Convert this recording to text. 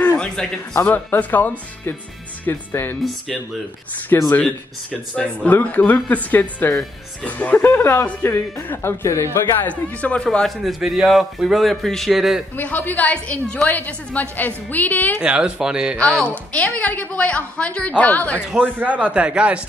As long as I get Let's call him Skid Stain. Skid Luke. Skid Luke. Skid Stain Luke. Luke the Skidster. Skid Mark. No, I was kidding. I'm kidding. But guys, thank you so much for watching this video. We really appreciate it. And we hope you guys enjoyed it just as much as we did. Yeah, it was funny. Oh, and we got to give away $100. Oh, I totally forgot about that. Guys,